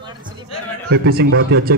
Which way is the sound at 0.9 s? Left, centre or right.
Right.